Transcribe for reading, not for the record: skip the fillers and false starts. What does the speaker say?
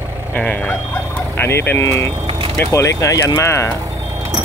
อันนี้เป็น แมคโครเล็กนะยันมา